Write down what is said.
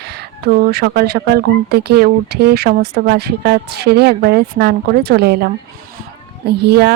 তো সকাল সকাল ঘুম থেকে উঠে সমস্ত বাসি কাজ সেরে একবারে স্নান করে চলে এলাম। হিয়া।